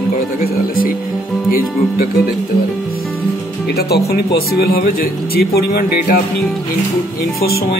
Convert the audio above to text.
করা থাকে, তাহলে সেই এজ গ্রুপটাকেও দেখতে পারেন। এটা তখনই পসিবল হবে যে যে পরিমাণ ডেটা আপনি ইনফোর সময়।